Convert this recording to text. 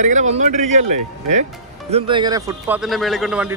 ഇങ്ങനെ വന്നോണ്ടിരിക്കുകയല്ലേ? ഇതെന്താ ഇങ്ങനെ ഫുട്പാത്തിന്റെ മേളിൽ കൊണ്ട് വണ്ടി?